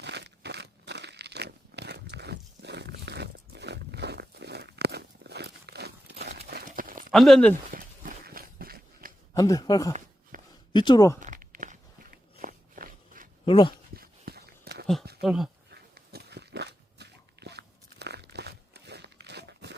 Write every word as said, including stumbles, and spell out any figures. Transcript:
안 돼, 안 돼. 안 돼, 빨리 가. 이쪽으로 와. 일로 와. 어, 빨리 가.